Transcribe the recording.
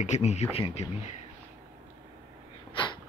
Get me, you can't get me.